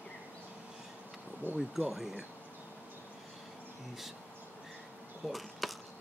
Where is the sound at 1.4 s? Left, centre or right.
Right.